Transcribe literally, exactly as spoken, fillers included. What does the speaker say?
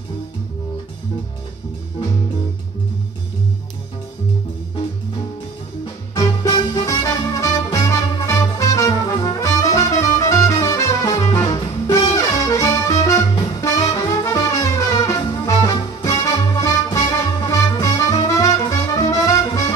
(no speech)